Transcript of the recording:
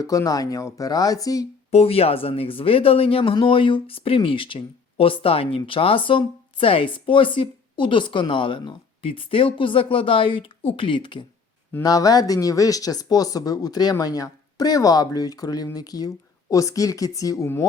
Виконання операцій, пов'язаних з видаленням гною з приміщень. Останнім часом цей спосіб удосконалено. Підстилку закладають у клітки. Наведені вище способи утримання приваблюють кролівників, оскільки ці умови